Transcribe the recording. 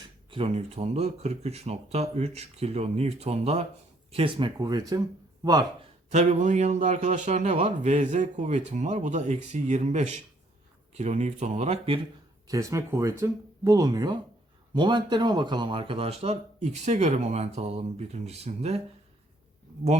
Kilonewton'du. 43.3 kilonewton'da kesme kuvvetim var. Tabi bunun yanında arkadaşlar ne var? VZ kuvvetim var. Bu da eksi 25 kilonewton olarak bir kesme kuvvetim bulunuyor. Momentlerime bakalım arkadaşlar. X'e göre moment alalım birincisinde.